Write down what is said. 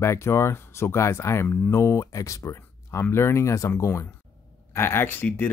Backyard. So guys, I am no expert. I'm learning as I'm going. I actually did